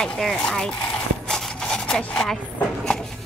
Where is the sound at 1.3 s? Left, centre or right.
Centre.